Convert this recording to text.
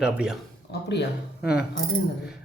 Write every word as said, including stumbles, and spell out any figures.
அப்படியா? அப்படியா? ஆ. அது என்னது?